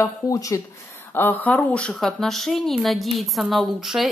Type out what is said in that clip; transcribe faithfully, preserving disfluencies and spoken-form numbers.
Хочет хороших отношений, надеется на лучшее.